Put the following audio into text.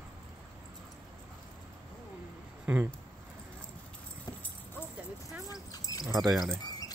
អូ ចាវាខាំ អត់ទេអត់ទេ។